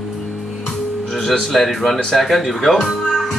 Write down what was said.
Just let it run a second. Here we go.